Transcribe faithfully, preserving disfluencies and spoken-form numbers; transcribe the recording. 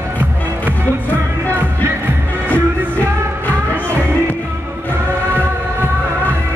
We'll turn it up, yeah, to the sky.